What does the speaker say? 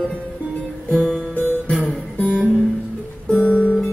(no speech)